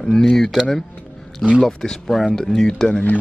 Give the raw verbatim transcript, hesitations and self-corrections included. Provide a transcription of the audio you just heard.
New Denim. Love this brand, New Denim. You